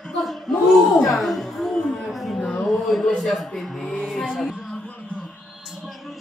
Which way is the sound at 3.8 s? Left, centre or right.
Centre.